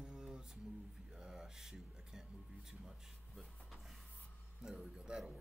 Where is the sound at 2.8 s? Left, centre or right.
Centre.